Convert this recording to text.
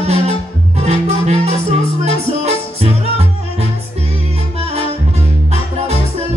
Recordar sus besos solo me lastima. A través del